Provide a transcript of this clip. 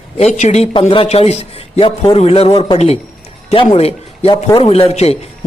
HD 1540 या four व्हीलरवर पडली. त्यामुळे या फोर व्हीलरचे.